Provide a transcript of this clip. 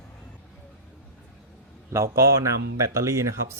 เราก็นำแบตเตอรี่นะครับ